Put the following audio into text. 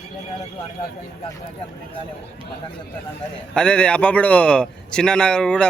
అదే అదే అప్పుడప్పుడు చిన్న నగర్ కూడా.